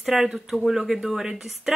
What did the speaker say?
Registrare tutto quello che devo registrare.